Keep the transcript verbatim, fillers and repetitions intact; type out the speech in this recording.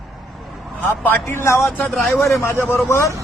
हा पाटील नावाचा ड्रायव्हर आहे माझ्या बरोबर.